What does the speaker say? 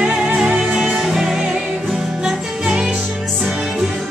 Let the nations sing it.